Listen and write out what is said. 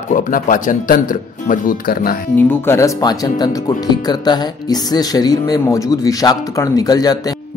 आपको अपना पाचन तंत्र मजबूत करना है। नींबू का रस पाचन तंत्र को ठीक करता है, इससे शरीर में मौजूद विषाक्त कण निकल जाते हैं।